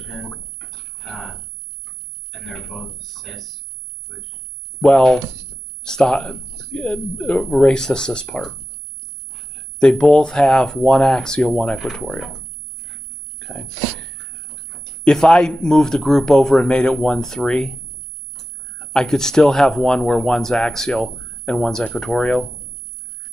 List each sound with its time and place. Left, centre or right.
0.0 s rodents: centre
0.7 s a sound: centre
2.3 s speech: centre
3.2 s speech: centre
4.8 s speech: centre
9.5 s speech: centre
11.8 s speech: centre
13.4 s speech: centre
21.2 s a sound: centre
21.9 s speech: centre